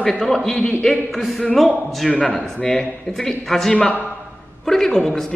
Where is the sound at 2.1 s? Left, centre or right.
Left.